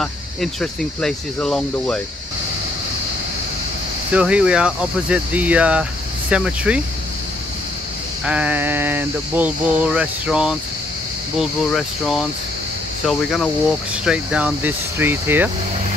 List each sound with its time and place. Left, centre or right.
0.0 s speech: centre
4.1 s speech: centre
8.3 s speech: centre